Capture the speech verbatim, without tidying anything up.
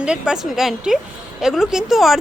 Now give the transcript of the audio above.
Hundred percent guarantee. এগুলো কিন্তু।